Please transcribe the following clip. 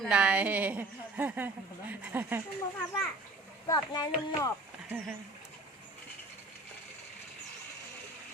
ใน นุ่มพับอ่ะกรอบในนุ่มนอก